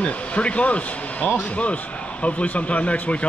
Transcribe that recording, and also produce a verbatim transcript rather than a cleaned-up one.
Pretty close. Awesome. Pretty close. Hopefully sometime next week.